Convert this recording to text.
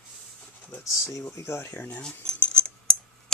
Let's see what we got here now.